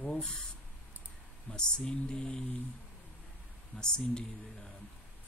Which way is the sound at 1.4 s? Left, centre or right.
Centre.